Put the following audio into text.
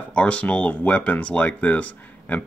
Arsenal of weapons like this and